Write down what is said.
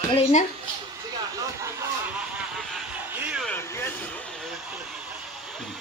Dali na.